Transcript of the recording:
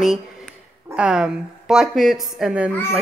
Black boots, and then like